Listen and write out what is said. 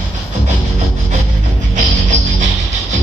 (no speech)